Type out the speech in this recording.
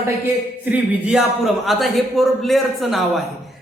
टक्के श्री विजयापुरम. आता हे पोर्ट ब्लेअरचं नाव आहे.